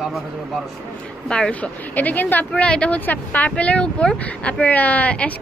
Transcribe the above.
1200। এটা কিন্তু আপনারা, এটা হচ্ছে পার্পেলের উপর আপনারা অ্যাশ।